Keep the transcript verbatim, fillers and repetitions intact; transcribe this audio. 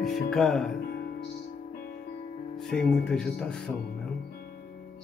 E ficar sem muita agitação, né?